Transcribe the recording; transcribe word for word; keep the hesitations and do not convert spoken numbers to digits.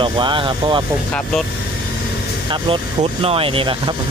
ดอกหว้าครับ เพราะว่าผมขับรถ ขับรถขุดน้อยนี่แหละครับ